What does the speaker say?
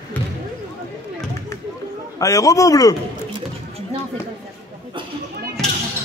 Allez, rebond bleu. Non, c'est pas ça.